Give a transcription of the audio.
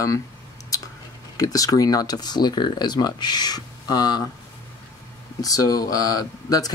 get the screen not to flicker as much. So that's